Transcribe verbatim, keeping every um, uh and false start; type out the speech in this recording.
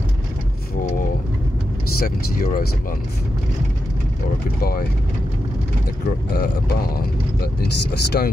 for seventy euros a month, or I could buy a, uh, a barn, that in a stone.